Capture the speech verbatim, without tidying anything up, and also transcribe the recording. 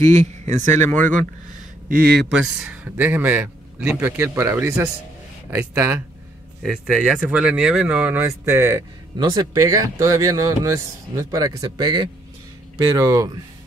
Aquí en Salem, Oregon. Y pues déjeme limpio aquí el parabrisas. Ahí está. Este, ya se fue la nieve, no, no, este, no se pega, todavía no, no es, no es para que se pegue, pero.